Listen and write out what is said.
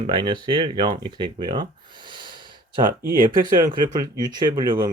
마이너스 1, 0 이렇게 되고요. 자, 이 fx라는 그래프를 유추해 보려고.